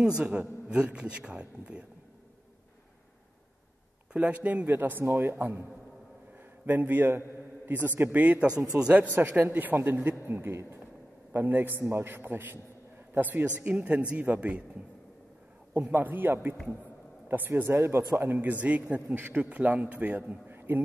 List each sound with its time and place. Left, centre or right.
0.2 s a man's voice: centre
4.1 s a man's voice: right
6.6 s a man's voice: right; by 9.0 s centre
9.5 s a man's voice: right
11.3 s a man's voice: right
11.8 s a man's voice: right
15.9 s a man's voice: right
18.4 s a man's voice: right
20.5 s a sound: right